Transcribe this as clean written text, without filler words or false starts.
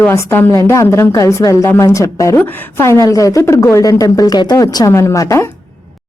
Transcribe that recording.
వస్తాంలేండి, అందరం కలిసి వెళ్దామని చెప్పారు. ఫైనల్గా అయితే ఇప్పుడు గోల్డెన్ టెంపుల్కి అయితే వచ్చామన్నమాట.